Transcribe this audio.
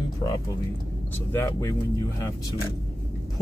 Properly, so that way when you have to